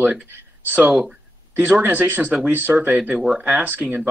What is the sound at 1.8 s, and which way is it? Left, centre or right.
Speech, right.